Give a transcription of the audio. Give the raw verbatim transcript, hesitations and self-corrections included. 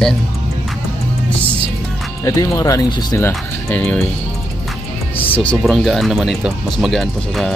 Ito yung mga running shoes nila. Anyway. So sobrang gaan naman ito. Mas magaan pa sa